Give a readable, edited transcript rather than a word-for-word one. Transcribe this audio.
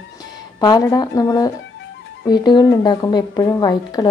പാലട നമ്മൾ വീട്ടുകളിൽ ഉണ്ടാക്കുമ്പോൾ എപ്പോഴും വൈറ്റ് കളർ.